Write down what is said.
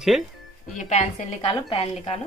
ये पेंसिल निकालो, पेन निकालो।